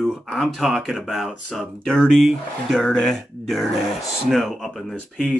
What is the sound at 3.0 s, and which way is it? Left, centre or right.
Speech, centre.